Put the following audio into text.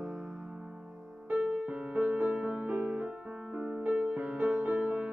(no speech)